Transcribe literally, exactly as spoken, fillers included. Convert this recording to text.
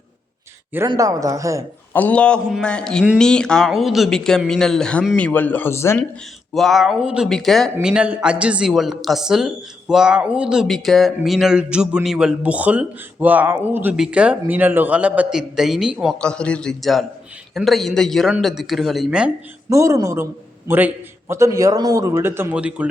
இரண்டாவதாக, அல்லாஹும்ம இன்னி அஊது பிக மினல் ஹம்மி வல் ஹுசன் வ அஊது பிக மினல் அஜ்ஸி வல் கஸல் வ அஊது பிக மினல் ஜுப்னி வல் புஹ்ல் வ அஊது பிக மினல் கலபத்தி தைனி வ கஹ்ரி ரிஜால் என்ற இந்த இரண்டு திக்ர்களையுமே நூறு நூறு முறை மொத்தம் இருநூறு விழுத்தம் ஓதிக்கொள்ள.